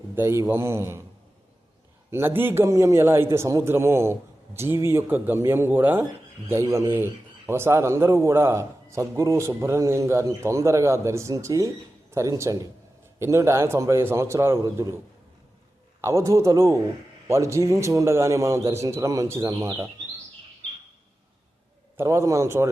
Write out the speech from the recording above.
దైవం. నదీ గమ్యం ఎలా అయితే సముద్రమో జీవి యొక్క గమ్యం కూడా దైవమే. ఒకసారి అందరూ కూడా సద్గురు సుబ్రహ్మణ్యం గారిని తొందరగా దర్శించి తరించండి. ఎందుకంటే ఆయన 95 సంవత్సరాల వృద్ధుడు. అవధూతలు వాళ్ళు జీవించి ఉండగానే మనం దర్శించడం మంచిదన్నమాట. తర్వాత మనం చూడలేం.